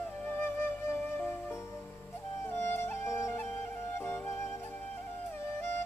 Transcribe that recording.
(no speech)